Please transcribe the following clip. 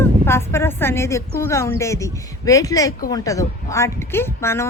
Phosphorus అనేది ఎక్కువగా ఉండేది, వేటిలో ఎక్కువ ఉంటుందో వాటికి మనం.